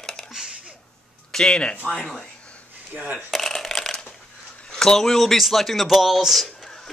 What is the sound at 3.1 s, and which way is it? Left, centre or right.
Shuffling cards, centre.